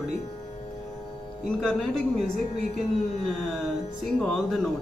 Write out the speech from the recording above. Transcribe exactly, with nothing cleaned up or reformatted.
In Carnatic music, we can uh, sing all the notes.